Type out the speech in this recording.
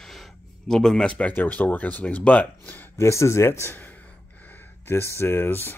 A little bit of a mess back there. We're still working on some things, but this is it. This is